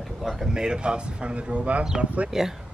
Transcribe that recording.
Like a metre past the front of the drawbar, roughly. Yeah.